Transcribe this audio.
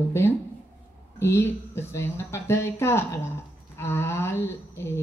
Vean. Y pues traen una parte dedicada al